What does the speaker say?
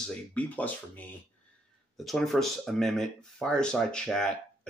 Is a B plus for me. The 21st Amendment Fireside Chat.